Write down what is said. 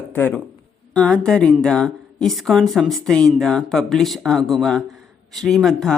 ಭಕ್ತರು. ಆದ್ದರಿಂದ ಇಸ್ಕಾನ್ ಸಂಸ್ಥೆಯಿಂದ ಪಬ್ಲಿಷ್ ಆಗುವ ಶ್ರೀಮದ್.